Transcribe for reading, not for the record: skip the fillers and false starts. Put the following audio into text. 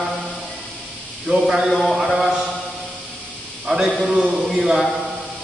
境界を表し、荒れ狂う海は。